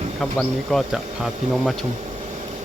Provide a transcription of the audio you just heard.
ครับวันนี้ก็จะพาพี่น้องมาชม